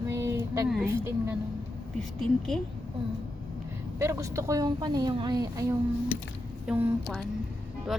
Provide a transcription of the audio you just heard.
May tag Ay. 15 ganun. 15K? Oo. Pero gusto ko yung kwan eh, yung kwan.